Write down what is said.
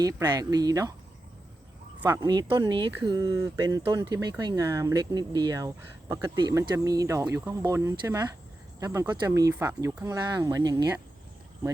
นี้แปลกดีเนาะ ฝักนี้ต้นนี้คือเป็นต้นที่ไม่ค่อยงามเล็กนิดเดียว ปกติมันจะมีดอกอยู่ข้างบนใช่ไหมแล้วมันก็จะมีฝักอยู่ข้างล่างเหมือนอย่างเงี้ย